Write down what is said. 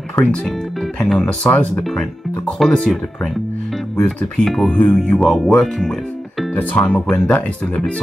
Printing, depending on the size of the print, the quality of the print, with the people who you are working with, the time of when that is delivered.